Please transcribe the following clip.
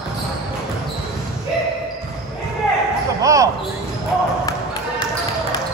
Move the ball.